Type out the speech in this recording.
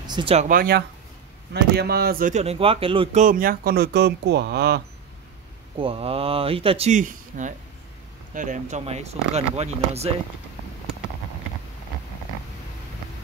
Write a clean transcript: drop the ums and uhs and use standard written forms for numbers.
Xin chào các bác nhá. Hôm nay thì em giới thiệu đến các bác cái nồi cơm nhá, con nồi cơm của Hitachi. Đấy. Đây để em cho máy xuống gần các bác nhìn nó dễ.